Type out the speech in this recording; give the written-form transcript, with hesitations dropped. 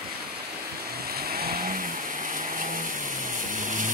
(no speech)